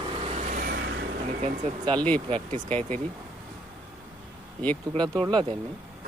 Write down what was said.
आणि त्यांचं चालली प्रॅक्टिस काहीतरी. एक तुकडा तोडला त्यांनी.